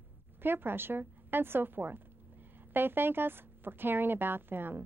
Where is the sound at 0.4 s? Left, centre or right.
Right.